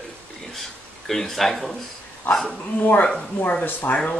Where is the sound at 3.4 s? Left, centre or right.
Left.